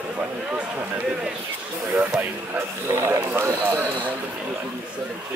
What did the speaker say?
But I remember this fight.